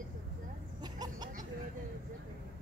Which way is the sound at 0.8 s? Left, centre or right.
Centre.